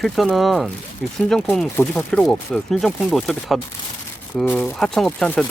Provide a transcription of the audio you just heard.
필터는 이 순정품 고집할 필요가 없어요. 순정품도 어차피 다 그 하청업체한테.